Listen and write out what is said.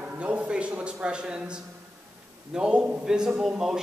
No facial expressions, no visible motion.